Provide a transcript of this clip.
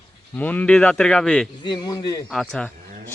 মুন্ডি জাতের গাভী। জি, মুন্ডি। আচ্ছা।